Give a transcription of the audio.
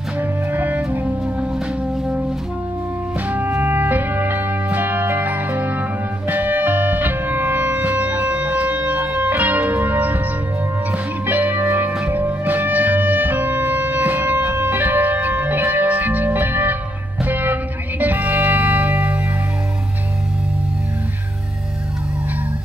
(no speech)